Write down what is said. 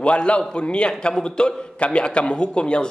Walaupun niat kamu betul, kami akan menghukum yang